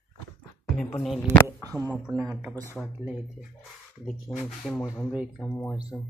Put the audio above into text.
मैं अपने लिए हम अपना आटा पिसवा के लाए थे। देखिए इसके मौसम भी क्या मौसम।